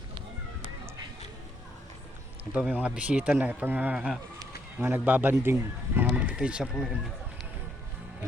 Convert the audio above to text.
Ito may mga bisita na, mga nagbabanding, mga magpipinsa po yan.